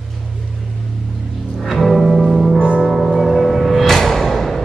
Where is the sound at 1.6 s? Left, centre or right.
Centre.